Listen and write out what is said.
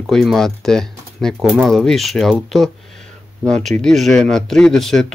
Ako imate neko malo više auto, znači diže na 30.